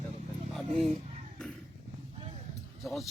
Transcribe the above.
আমি যখন।